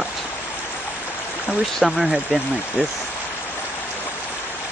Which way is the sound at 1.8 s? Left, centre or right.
Centre.